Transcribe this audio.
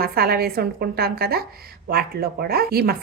మసాలా వేసి వండుకుంటాం కదా, వాటిలో కూడా ఈ